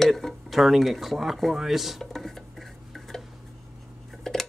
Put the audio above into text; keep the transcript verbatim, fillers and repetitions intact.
It, turning it clockwise.